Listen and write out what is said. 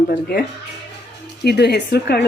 ಸಾಂಬಾರಿಗೆ. ಇದು ಹೆಸರು ಕಾಳು.